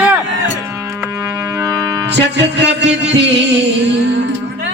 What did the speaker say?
ಚಟಕ ಬಿದ್ದಿ.